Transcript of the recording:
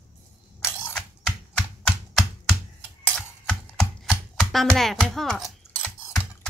ตำแหลกไหมพ่อ